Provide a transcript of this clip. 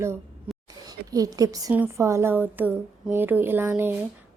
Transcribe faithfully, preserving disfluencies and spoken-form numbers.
ఈ టిప్స్ను ఫాలో అవుతూ మీరు ఇలానే.